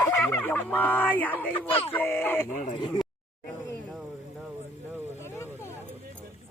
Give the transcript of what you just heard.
அம்மா, என் கை போச்சே.